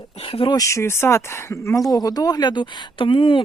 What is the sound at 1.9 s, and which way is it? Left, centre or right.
Speech, left.